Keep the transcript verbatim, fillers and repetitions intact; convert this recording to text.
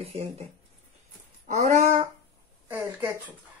Suficiente. Ahora el ketchup.